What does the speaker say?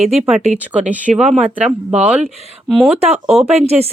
ఏది పట్టించుకొని శివ మాత్రం బౌల్ మూత ఓపెన్ చేసి.